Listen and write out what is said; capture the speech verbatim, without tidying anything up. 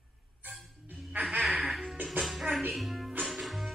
Grandi.